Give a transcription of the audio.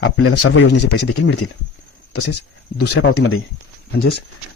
आपल्याला सर्व योजनेचे पैसे देखील मिळतील. तसेच दुसऱ्या पावतीमध्ये म्हणजेच